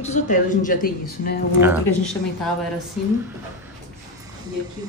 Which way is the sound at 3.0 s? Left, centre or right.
Centre.